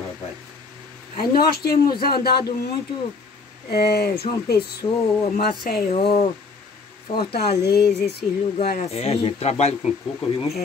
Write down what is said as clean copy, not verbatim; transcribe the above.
Rapaz. Aí nós temos andado muito, João Pessoa, Maceió, Fortaleza, esses lugares assim. É, gente, trabalho com coco, eu vi muito.